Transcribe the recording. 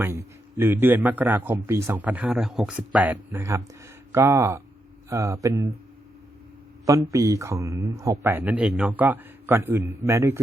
หรือเดือนมกราคมปี 2568 นะครับ ก็ เป็นต้นปีของ 68 นั่นเองเนาะก็ก่อนอื่น Merry